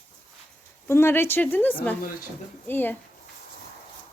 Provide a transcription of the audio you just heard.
Bunları içirdiniz mi? Onları içirdim. İyi.